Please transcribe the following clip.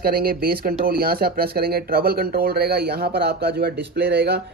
करेंगे base control, यहाँ से आप प्रेस करेंगे ट्रबल कंट्रोल रहेगा, यहाँ पर आपका जो है डिस्प्ले रहेगा।